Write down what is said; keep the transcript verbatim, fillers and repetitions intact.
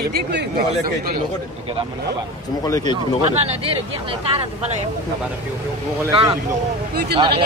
Su ma ko lekkee jig na ko de. Su ma ko lekkee jig na ko de. Abana déedéet, jeex na, quarante bala yem. Su ma ko lekkee jig na ko. Kuy jënd da.